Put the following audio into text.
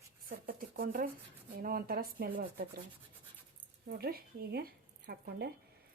ಸ್ವಲ್ಪ ತಿಕ್ಕೊಂಡ್ರೆ ಏನೋ ಒಂಥರ ಸ್ಮೆಲ್ ಬರ್ತೈತೆ ರೀ. ನೋಡಿರಿ, ಈಗ ಹಾಕ್ಕೊಂಡೆ.